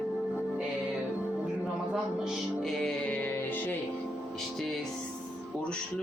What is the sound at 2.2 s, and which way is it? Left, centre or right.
Music, centre.